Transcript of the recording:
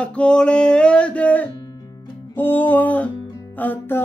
これで終わった。